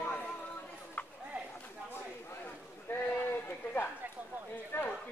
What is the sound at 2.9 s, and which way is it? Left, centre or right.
Speech, left.